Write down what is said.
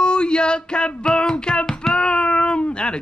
Kaboom, kaboom! That a